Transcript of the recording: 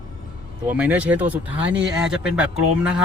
ตัว Minor Change ตัวสุดท้ายนี่แอร์จะเป็นแบบกลมนะครั